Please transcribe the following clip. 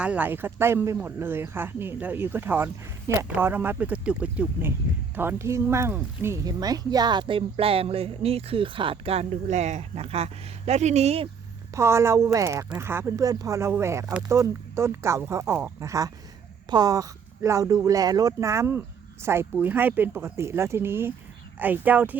ไหลเขาเต็มไปหมดเลยค่ะ นี่แล้วอิวก็ถอนเนี่ยถอนออกมาเป็นกระจุกกระจุกนี่ถอนทิ้งมั่งนี่เห็นไหมหญ้าเต็มแปลงเลย นี่คือขาดการดูแลนะคะ แล้วทีนี้พอเราแหวกนะคะ เพื่อนๆพอเราแหวกเอาต้นเก่าเขาออกนะคะ พอเราดูแลรดน้ำใส่ปุ๋ยให้เป็นปกติ แล้วทีนี้ไอ้เจ้าที่